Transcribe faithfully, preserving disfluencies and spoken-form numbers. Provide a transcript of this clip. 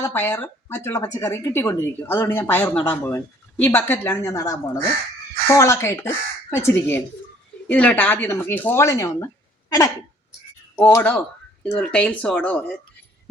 പയറും മറ്റുള്ള പച്ചക്കറിയും കിട്ടിക്കൊണ്ടിരിക്കും. അതുകൊണ്ട് ഞാൻ പയർ നടാൻ പോവുകയാണ്. ഈ ബക്കറ്റിലാണ് ഞാൻ നടാൻ പോണത്. ഹോളൊക്കെ ഇട്ട് വെച്ചിരിക്കുകയാണ്. ഇതിലോട്ട് ആദ്യം നമുക്ക് ഈ ഹോളിനെ ഒന്ന് അടയ്ക്കും. ഓടോ ഇതുപോലെ ടൈൽസ് ഓടോ.